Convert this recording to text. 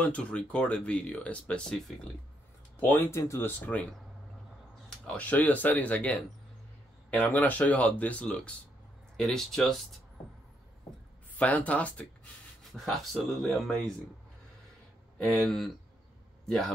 Going to record a video specifically, pointing to the screen. I'll show you the settings again, and I'm gonna show you how this looks. It is just fantastic, absolutely amazing. And yeah,